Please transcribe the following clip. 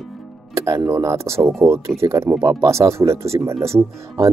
ቀኖና ጥሰው ከወጡት የቀድሞ ጳጳሳት ሁለቱ ሲመለሱ፣